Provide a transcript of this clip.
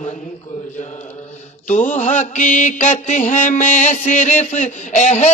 तू हकीकत है मैं सिर्फ।